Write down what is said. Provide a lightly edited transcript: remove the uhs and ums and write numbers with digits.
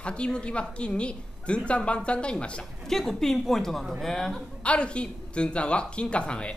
ハキムキ場付近にズンツァンバンツァンがいました。結構ピンポイントなんだね。ある日、ズンツァンは金貨さんへ。